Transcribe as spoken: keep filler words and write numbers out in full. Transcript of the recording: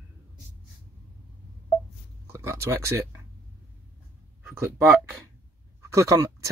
Click that to exit. If we click back, if we click on